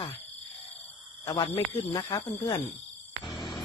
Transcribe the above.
ตะวันไม่ขึ้นนะคะเพื่อนๆ